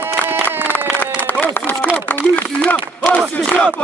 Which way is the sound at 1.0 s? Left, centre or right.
Left.